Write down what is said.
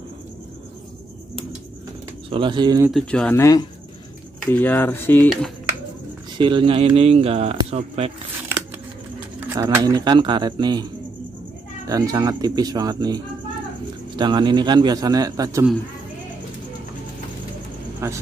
Solasi ini tujuannya biar si silnya ini enggak sobek, karena ini kan karet nih dan sangat tipis banget nih, sedangkan ini kan biasanya tajam.